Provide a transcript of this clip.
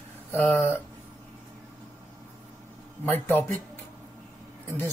My topic in this